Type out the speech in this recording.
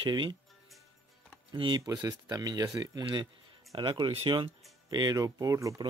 Chevy. Y pues este también ya se une a la colección, pero por lo pronto.